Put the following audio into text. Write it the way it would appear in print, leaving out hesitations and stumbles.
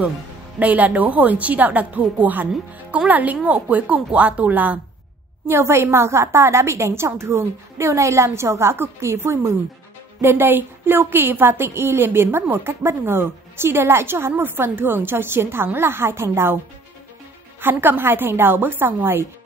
Đây là đấu hồn chi đạo đặc thù của hắn, cũng là lĩnh ngộ cuối cùng của Atula. Nhờ vậy mà gã ta đã bị đánh trọng thương, điều này làm cho gã cực kỳ vui mừng. Đến đây, Lưu Kỵ và Tịnh Y liền biến mất một cách bất ngờ, chỉ để lại cho hắn một phần thưởng cho chiến thắng là hai thanh đao. Hắn cầm hai thanh đao bước ra ngoài.